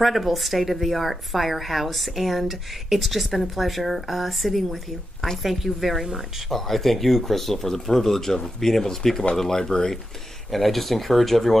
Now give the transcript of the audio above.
Incredible state-of-the-art firehouse, and it's just been a pleasure sitting with you. I thank you very much. Oh, I thank you, Crystal, for the privilege of being able to speak about the library, and I just encourage everyone.